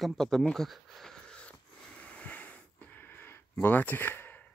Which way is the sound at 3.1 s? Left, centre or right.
Left.